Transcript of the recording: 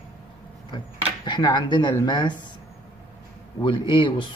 طيب، إحنا عندنا ال mass وال A.